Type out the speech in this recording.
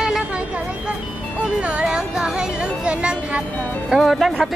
นะคะเกลก็อุ้มหนอแล้วก็ให้น้องเกลนั่งทับน้อง เออนั่งทับ